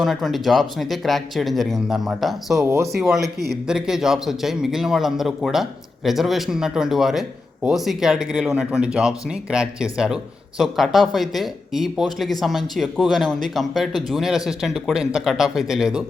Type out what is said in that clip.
ఉన్నటువంటి జాబ్స్ని అయితే క్రాక్ చేయడం జరిగిందనమాట. సో ఓసీ వాళ్ళకి ఇద్దరికే జాబ్స్ వచ్చాయి. మిగిలిన వాళ్ళందరూ కూడా రిజర్వేషన్ ఉన్నటువంటి వారే ఓసీ కేటగిరీలో ఉన్నటువంటి జాబ్స్ని క్రాక్ చేశారు. So cut off అయితే ఈ పోస్టులకి సంబంధించి ఎక్కువగానే ఉంది. Compare to junior assistant కూడా ఇంత కట్ ఆఫ్ అయితే లేదు.